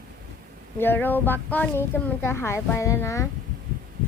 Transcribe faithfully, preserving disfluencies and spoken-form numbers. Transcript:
เดี๋ยว Robux ก้อนนี้จะมันจะหายไปแล้วนะ